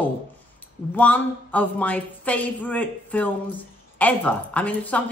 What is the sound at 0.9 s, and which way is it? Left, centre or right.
Speech, centre.